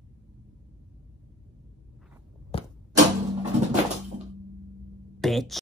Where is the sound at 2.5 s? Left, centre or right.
Centre.